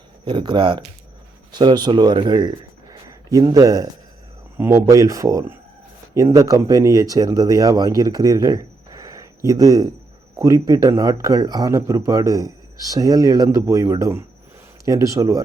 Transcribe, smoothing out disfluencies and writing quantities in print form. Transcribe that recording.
இருக்கிறார். சிலர் சொல்லுவார்கள், இந்த மொபைல் ஃபோன் இந்த கம்பெனியைச் சேர்ந்ததையா வாங்கியிருக்கிறீர்கள், இது குறிப்பிட்ட நாட்கள் ஆன பிற்பாடு செயல் இழந்து போய்விடும் என்று சொல்லுவார்.